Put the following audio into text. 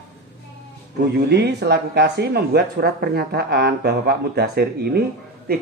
Bu Yuli selaku kasih membuat surat pernyataan bahwa Pak Mudasir ini